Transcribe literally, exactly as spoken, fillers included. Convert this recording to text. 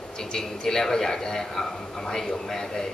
จริงๆที่แรกก็อยากจะให้เอาเอามาให้โยมแม่ได้